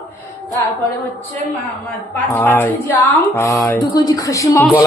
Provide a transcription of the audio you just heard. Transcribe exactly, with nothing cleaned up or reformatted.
তারপরে হচ্ছে মা- মা- পাঁচ পাঁচ কেজি আম, আয়। দু কেজি খাসি মাংস।